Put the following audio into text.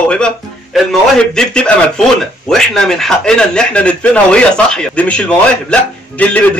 موهبة؟ المواهب دي بتبقى مدفونة، وإحنا من حقنا ان إحنا ندفنها وهي صاحية. دي مش المواهب، لا، دي اللي.